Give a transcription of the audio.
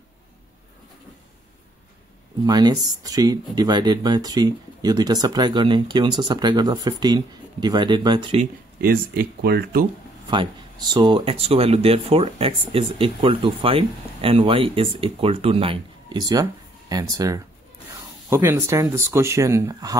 Minus 3 divided by 3, यो दुईटा subtract गर्ने के हुन्छ? Subtract गर्दा 15 divided by 3 is equal to 5. So x को value, therefore x is equal to 5 and y is equal to 9 is your answer. Hope you understand this question. How